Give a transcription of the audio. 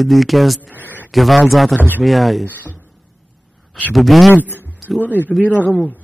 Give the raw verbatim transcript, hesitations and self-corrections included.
דו קענסט, געוואלד, זיי דיך נישט מייאש. האסט שוין פרובירט? גארנישט, פרוביר נאכאמאל.